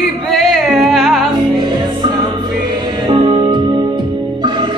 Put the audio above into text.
Fear.